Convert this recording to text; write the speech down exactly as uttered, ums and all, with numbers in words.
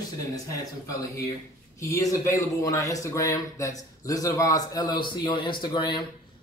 Interested in this handsome fella here, he is available on our Instagram. That's Lizard of Oz L L C on Instagram.